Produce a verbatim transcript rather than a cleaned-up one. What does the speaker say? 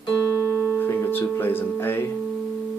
Finger two plays an A.